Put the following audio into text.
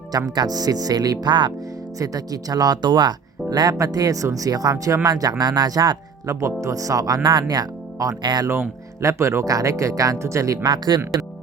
จำกัดสิทธิเสรีภาพ เศรษฐกิจชะลอตัว และประเทศสูญเสียความเชื่อมั่นจากนานาชาติ ระบบตรวจสอบอำนาจเนี่ยอ่อนแอลง และเปิดโอกาสให้เกิดการทุจริตมากขึ้น